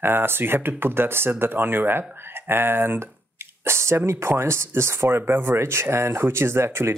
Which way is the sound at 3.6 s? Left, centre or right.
Right.